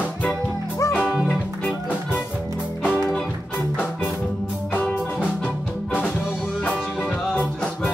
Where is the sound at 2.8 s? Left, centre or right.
Centre.